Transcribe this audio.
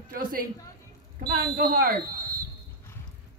Josie, come on, go hard.